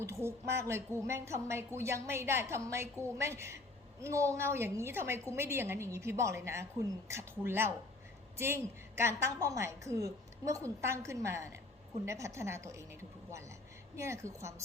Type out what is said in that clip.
ทุกข์มากเลยกูแม่งทำไมกูยังไม่ได้ทำไมกูแม่ง โง่เง่าอย่างนี้ทำไมกูไม่ดีอย่างนั้นอย่างนี้พี่บอกเลยนะ คุณขาดทุนแล้ว จริง การตั้งเป้าหมายคือเมื่อคุณตั้งขึ้นมาเนี่ย คุณได้พัฒนาตัวเองในทุกๆวันแหละเนี่ยคือความ